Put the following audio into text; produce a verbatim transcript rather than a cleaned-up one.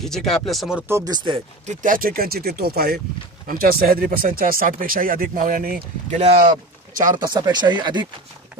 ही जी काय आपल्या समोर तोफ दिसते ती त्याच ठिकाणची ती तोफ आहे. आमच्या सह्याद्री प्रस्थानच्या साठपेक्षाही अधिक मावळ्यांनी गेल्या चार तासापेक्षाही अधिक.